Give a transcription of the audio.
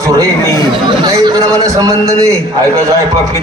रे मी. नाही, तुला मला संबंध नाही. ऐका जाय पप्पी.